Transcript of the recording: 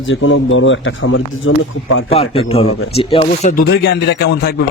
যে কোনো বড় একটা খামারিদের জন্য খুব পারফেক্ট হবে। যে এই অবস্থায় দুধের গ্যারান্টিটা কেমন থাকবে?